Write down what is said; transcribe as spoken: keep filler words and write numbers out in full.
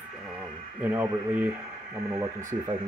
Um, in Albert Lea. I'm gonna look and see if I can